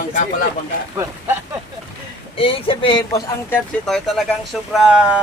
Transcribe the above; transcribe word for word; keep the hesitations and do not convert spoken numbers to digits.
Bangka pala, bangka. Ibig sabihin, boss, ang church ito ay talagang sobra.